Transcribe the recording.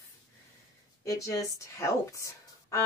It just helped.